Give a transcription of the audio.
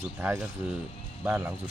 สุดท้ายก็คือบ้านหลังสุด